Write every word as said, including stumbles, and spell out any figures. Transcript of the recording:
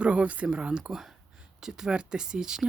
Доброго всім ранку. четверте січня.